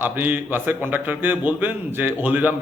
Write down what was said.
আপনি বাসের কন্ডাক্টরকে বলবেন যে হলিরাম।